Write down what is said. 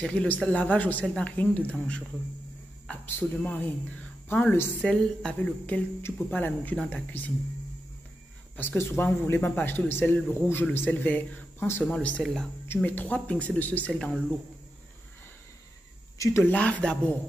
Chérie, le lavage au sel n'a rien de dangereux. Absolument rien. Prends le sel avec lequel tu prépares la nourriture dans ta cuisine. Parce que souvent, vous ne voulez même pas acheter le sel rouge, le sel vert. Prends seulement le sel là. Tu mets 3 pincées de ce sel dans l'eau. Tu te laves d'abord.